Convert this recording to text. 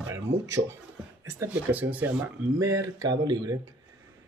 Mucho. Esta aplicación se llama Mercado Libre.